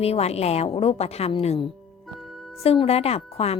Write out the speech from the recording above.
วิวัฒน์แล้วรูปธรรมหนึ่ง ซึ่งระดับความ